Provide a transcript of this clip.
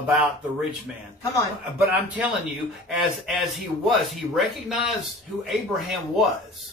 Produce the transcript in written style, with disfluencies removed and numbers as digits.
About the rich man. Come on. But I'm telling you, as he was, he recognized who Abraham was.